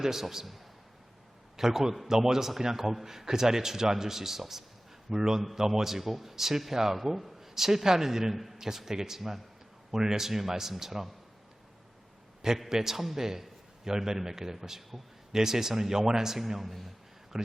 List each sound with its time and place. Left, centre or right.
0.0 s a man's voice: centre
12.6 s a man's voice: centre
17.3 s speech: centre